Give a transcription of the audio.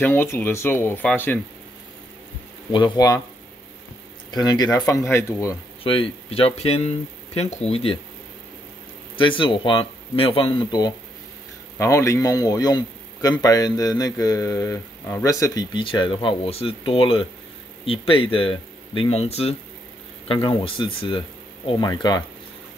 前我煮的时候，我发现我的花可能给它放太多了，所以比较偏苦一点。这次我花没有放那么多，然后柠檬我用跟白人的那个recipe 比起来的话，我是多了一倍的柠檬汁。刚刚我试吃了，Oh my god！